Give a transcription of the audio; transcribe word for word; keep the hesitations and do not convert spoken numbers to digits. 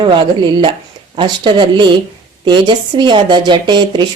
ವಾಗಲಿಲ್ಲ. ಅಷ್ಟರಲ್ಲಿ ತೇಜಸ್ವಿಯಾದ ಜಟೆ. ತ್ರಿಶೂಲ.